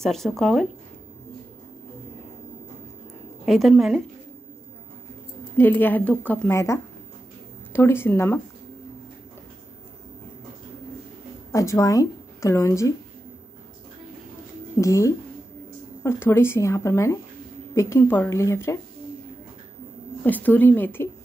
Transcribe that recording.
सरसों का ऑयल। इधर मैंने ले लिया है 2 कप मैदा, थोड़ी सी नमक, अजवाइन, कलौंजी, घी और थोड़ी सी यहाँ पर मैंने बेकिंग पाउडर ली है फ्रेंड, कस्तूरी मेथी।